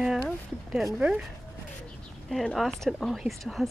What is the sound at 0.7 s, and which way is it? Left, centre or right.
Speech, centre.